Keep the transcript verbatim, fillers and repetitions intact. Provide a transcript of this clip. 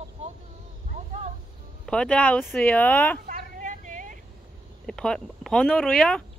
Birdhouse요. 버, 번호로요?